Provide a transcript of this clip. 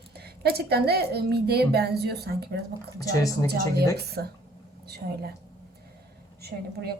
Gerçekten de mideye benziyor sanki biraz. Bak kılcal İçerisindeki kılcal çekirdek. yapısı. Şöyle. Şöyle buraya.